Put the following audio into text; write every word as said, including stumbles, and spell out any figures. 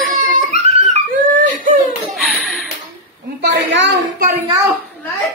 Umparingaw, umparingaw.